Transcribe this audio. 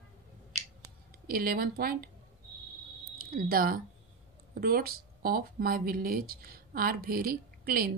11 point, the roads of my village are very clean.